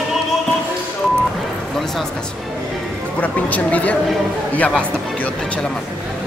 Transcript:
No les hagas caso. Es pura pinche envidia y ya basta, porque yo te eché la mano.